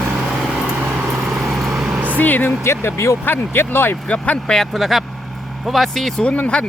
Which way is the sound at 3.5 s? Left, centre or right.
Left.